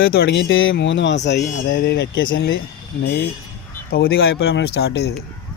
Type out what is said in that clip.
തുടങ്ങിയിട്ട് 3 മാസമായി. അതായത് വെക്കേഷനിൽ മെയ് പകുതി ആയപ്പോൾ നമ്മൾ സ്റ്റാർട്ട് ചെയ്തത്.